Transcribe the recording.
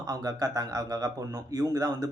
அவங்க அக்கா பொண்ணும் இவங்க தான் வந்து.